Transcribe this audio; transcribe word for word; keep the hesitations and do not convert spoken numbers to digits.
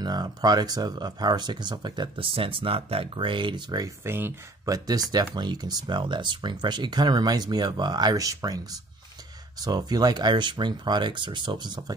Uh, products of, of Powerstick and stuff like that, the scent's not that great. It's very faint, but this definitely, you can smell that spring fresh. It kind of reminds me of uh, Irish Springs. So if you like Irish Spring products or soaps and stuff like